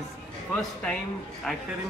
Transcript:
First time actor in.